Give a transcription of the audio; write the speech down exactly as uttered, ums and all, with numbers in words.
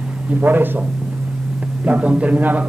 Y por eso Platón terminaba.